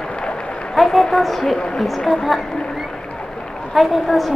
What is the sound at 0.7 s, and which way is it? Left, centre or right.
A woman's voice, centre.